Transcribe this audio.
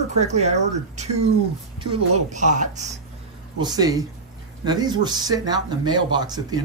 Correctly, I ordered two of the little pots. We'll see. Now these were sitting out in the mailbox at the end.